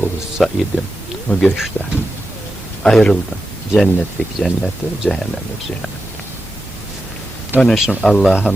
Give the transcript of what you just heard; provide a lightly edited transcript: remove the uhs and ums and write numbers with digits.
Saidim, o göçte. Ayrıldım. Cennetlik cennete, cehennemlik cehenneme. Onun için Allah'ın